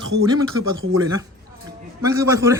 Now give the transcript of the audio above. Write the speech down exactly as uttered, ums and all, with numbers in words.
ทูนี่มันคือปลาทูเลยนะ มันคือปลาทู